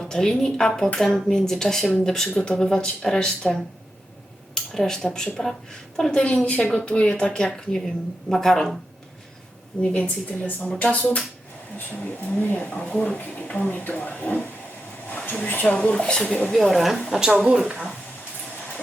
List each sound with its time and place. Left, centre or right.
0.0 s speech: centre
4.5 s a sound: centre
5.0 s speech: centre
7.5 s speech: centre
9.8 s speech: centre; by 12.5 s left
12.5 s speech: left
15.6 s speech: left
16.5 s speech: centre
17.1 s speech: centre